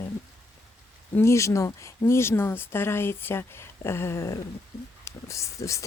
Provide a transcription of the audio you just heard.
Ніжно, ніжно старається.